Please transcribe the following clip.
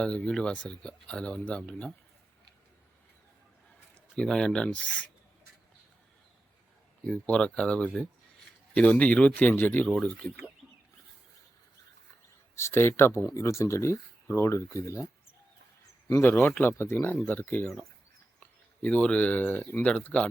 வீடு வாசல் இருக்குது. அதில் வந்து அப்படின்னா இதுதான் என்ட்ரன்ஸ். இது போகிற கதவு. இது வந்து 25 அடி ரோடு இருக்குது. இதில் ஸ்ட்ரைட்டாக போகும். 25 அடி ரோடு இருக்குது இதில். இந்த ரோட்டில் பார்த்திங்கன்னா இந்த இருக்க இடம். இது ஒரு இந்த இடத்துக்கு.